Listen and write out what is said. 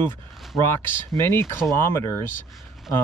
Rocks many kilometers.